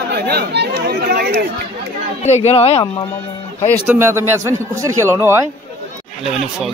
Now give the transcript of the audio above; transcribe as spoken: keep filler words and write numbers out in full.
देख्दैन है। आम्मामा, खै यस्तो म्याच त म्याच पनि कसरी खेलाउनु है? अहिले भने।